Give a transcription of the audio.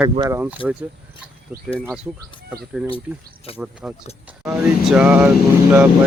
একবার অ্যানাউন্স হয়েছে, তো ট্রেন আসুক, তারপর ট্রেনে উঠি, তারপরে দেখা হচ্ছে। 4 ঘন্টা।